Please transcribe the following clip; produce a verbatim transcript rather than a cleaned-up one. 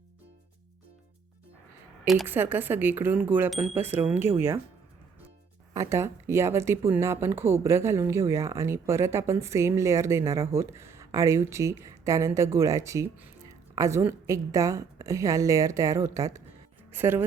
एकसारखा सगळीकडून गूळ आपण पसरवून घेऊया. आता यावरती पुन्हा आपण खोबरं घालून घेऊया आणि परत आपण सेम लेअर देणार आहोत आळीवची, त्यानंतर गुळाची. अजून एकदा ह्या लेअर तयार होतात. सर्व.